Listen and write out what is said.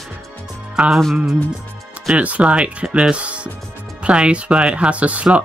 It's like this place where it has a slot.